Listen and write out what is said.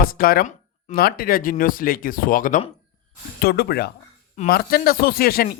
നമസ്കാരം, നാട്ടുരാജ്യം ന്യൂസിലേക്ക് സ്വാഗതം. Thodupuzha merchant association.